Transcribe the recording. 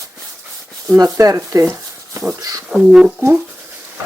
Натерти от шкурку.